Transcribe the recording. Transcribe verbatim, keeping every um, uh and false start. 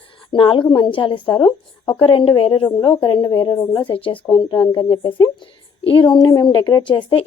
నాలుగు మంచాలు ఇస్తారు. ఒక రెండు వేరే రూమ్లో, ఒక రెండు వేరే రూమ్లో సెట్ చేసుకోవడానికి అని చెప్పేసి ఈ రూమ్ని మేము డెకరేట్ చేస్తే.